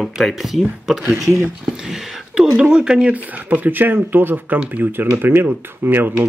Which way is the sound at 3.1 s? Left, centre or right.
Right.